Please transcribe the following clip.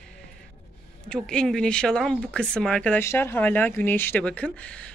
Çok en güneş alan bu kısım arkadaşlar. Hala güneşte bakın.